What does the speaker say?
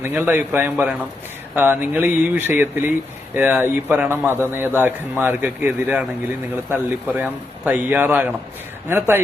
നിങ്ങളുടെ അഭിപ്രായം പറയണം. നിങ്ങൾ ഈ വിഷയത്തിൽ ഈ പറയണ മത നേതാക്കന്മാർക്കൊക്കെ എതിരാണെങ്കിൽ നിങ്ങൾ തള്ളിപ്പറയാൻ തയ്യാറാകണം. അങ്ങനെ.